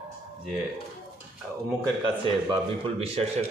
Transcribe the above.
যে অমুকের কাছে বা বিপুল বিশ্বাসের।